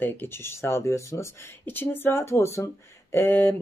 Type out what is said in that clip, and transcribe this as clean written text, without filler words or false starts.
Geçiş sağlıyorsunuz. İçiniz rahat olsun.